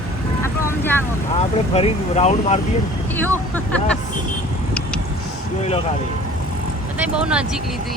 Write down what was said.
આપણે આમ જાણવું. હા, આપણે ફરી રાઉન્ડ મારી દઈએ ને. એવું. બસ. જોઈ લો ખાલી. તો તે બહુ નજીક લીધું.